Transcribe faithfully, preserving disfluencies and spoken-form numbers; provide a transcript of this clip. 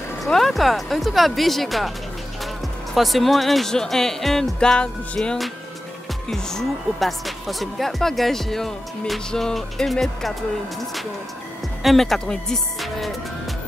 Voilà quoi, en tout cas B G quoi. Forcément, un, un, un gars géant qui joue au basket, forcément. Gars, pas gars géant, mais genre un mètre quatre-vingt-dix quoi. un mètre quatre-vingt-dix. Ouais.